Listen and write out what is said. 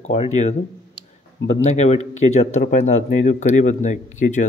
Quality ಇರೋದು. ಬದನೆಕಾಯಿ white KG 10 ರೂಪಾಯಿಂದ 15, ಕರಿ ಬದನೆ ಕೆಜಿ.